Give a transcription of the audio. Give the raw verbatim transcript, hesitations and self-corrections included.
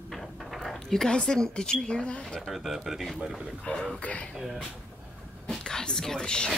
You guys didn't, did you hear that? I heard that, but I think it might have been a car. Okay. Yeah. God, it scared the shit.